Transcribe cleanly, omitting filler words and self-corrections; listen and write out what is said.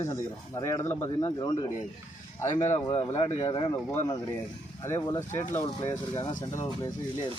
சந்திக்கிறோம். நிறைய இடத்துல பார்த்திங்கன்னா கிரவுண்டு கிடையாது. அதேமாதிரி விளையாட்டுக்காக அந்த உபகரணம் கிடையாது. அதே போல் state level players இருக்காங்க, central level players இதுலேயே.